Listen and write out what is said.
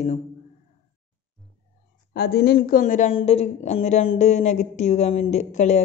അതിനെനിക്ക് ഒന്ന് രണ്ട് നെഗറ്റീവ് കമൻറ്റ്.